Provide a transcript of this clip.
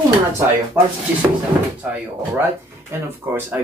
Muna tayo, para sa chismis na po tayo, alright? And of course, I